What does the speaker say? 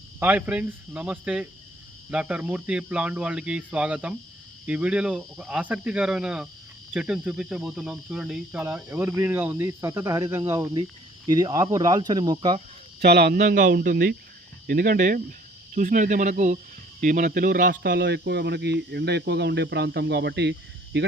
Hi friends, నమస్తే. Doctor మూర్తి plant వాళ్ళకి స్వాగతం. ఈ వీడియోలో ఒక ఆసక్తికరమైన చెట్టును చూపించబోతున్నాం. చూడండి, చాలా ఎవర్ గ్రీన్గా ఉంది, సతత హరితంగా ఉంది. ఇది ఆకు రాల్చని మొక్క, చాలా అందంగా ఉంటుంది. ఎందుకంటే చూసినట్లయితే మనకు ఈ మన తెలుగు రాష్ట్రాల్లో ఎక్కువగా మనకి ఎండ ఎక్కువగా ఉండే ప్రాంతం కాబట్టి ఇక్కడ.